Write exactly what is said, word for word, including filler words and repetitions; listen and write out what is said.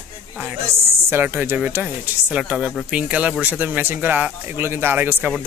আর এটা স্যালাডটা হয়ে যাবে, এটা স্যালাডটা হবে আপনার পিঙ্ক কালার, বোর্ডের সাথে ম্যাচিং করা। এগুলো কিন্তু আড়াই গজ কাপড়।